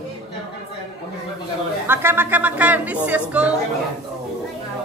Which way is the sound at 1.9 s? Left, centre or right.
Centre.